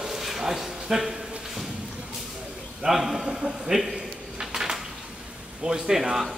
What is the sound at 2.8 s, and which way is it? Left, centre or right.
Speech, centre.